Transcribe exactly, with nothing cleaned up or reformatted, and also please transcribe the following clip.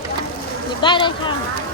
หยิบได้เลยค่ะ